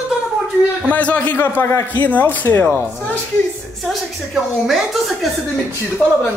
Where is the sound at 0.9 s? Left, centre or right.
Left.